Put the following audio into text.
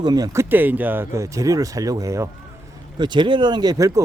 먹으면 그때 이제 그 재료를 사려고 해요. 그 재료라는 게 별거.